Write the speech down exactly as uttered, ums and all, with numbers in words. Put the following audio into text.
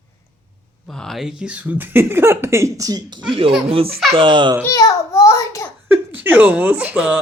ভাই কি সুদে কাটাইছি, কি অবস্থা, কি অবস্থা, কি অবস্থা।